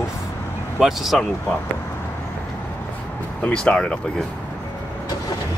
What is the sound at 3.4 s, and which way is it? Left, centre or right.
Speech, centre.